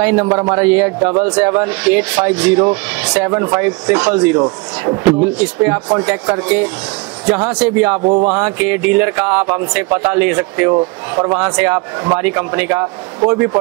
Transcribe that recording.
Line number हमारा ये है 7785075000। तो इस पे आप कांटेक्ट करके जहाँ से भी आप हो वहाँ के डीलर का आप हमसे पता ले सकते हो और वहाँ से आप हमारी कंपनी का कोई भी।